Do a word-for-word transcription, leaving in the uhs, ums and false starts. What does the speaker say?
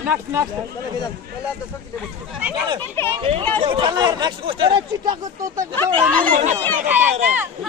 Next next. Next question. चिट्टा को तोता।